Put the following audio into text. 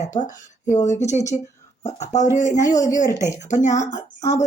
അപ്പോൾ യോഗയ്ക്ക് ചേച്ചി, അപ്പോൾ അവർ ഞാൻ യോഗയ്ക്ക് വരട്ടെ, അപ്പം ഞാൻ ആ.